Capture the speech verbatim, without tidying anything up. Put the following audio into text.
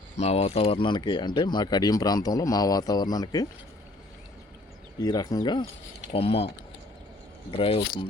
మా వాతావరణానికి, అంటే మా కడియం ప్రాంతంలో మా వాతావరణానికి ఈ రకంగా కొమ్మ డ్రై అవుతుంది.